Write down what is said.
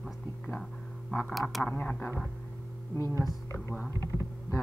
plus 3. Maka akarnya adalah minus 2 dan